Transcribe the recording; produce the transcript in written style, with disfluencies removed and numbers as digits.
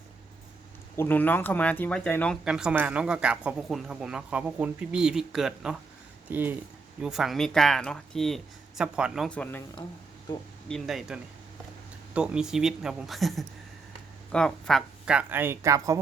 อุดหนุนน้องเข้ามาที่ไว้ใจน้องกันเข้ามาน้องก็กราบขอบพระคุณครับผมเนาะขอบพระคุณพี่บี้พี่เกิดเนาะที่อยู่ฝั่งอเมริกาเนาะที่ support น้องส่วนหนึ่งเอ้าโต๊ะดินได้ตัวนี้ โต๊ะมีชีวิตครับผม ก็ฝากกราบขอบ